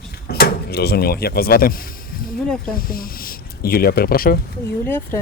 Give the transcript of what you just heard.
Зрозуміло. Як вас звати? Юлія Френкіна. Юлія, перепрошую. Юлія.